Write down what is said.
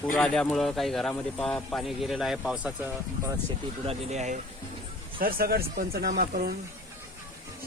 पूर आल्यामुळं काही घरामध्ये पाणी गेलेलं आहे पावसाचं, परत शेती बुडालेली आहे. सरसकट पंचनामा करून.